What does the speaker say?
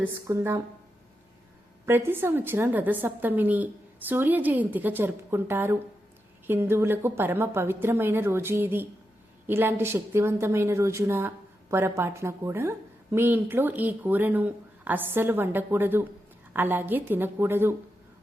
తెలుసుకుందాం. ప్రతి సంవత్సరం రథసప్తమిని సూర్య జయంతిగా జరుపుకుంటారు. హిందువులకు పరమ పవిత్రమైన రోజు ఇది. ఇలాంటి శక్తివంతమైన రోజున పొరపాటున కూడా మీ ఇంట్లో ఈ కూరను అస్సలు వండకూడదు, అలాగే తినకూడదు.